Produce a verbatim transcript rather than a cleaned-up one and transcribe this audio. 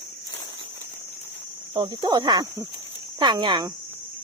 ออกที่โตทาง ทางอย่าง